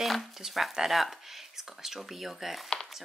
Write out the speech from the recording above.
Just wrap that up. It's got a strawberry yogurt, some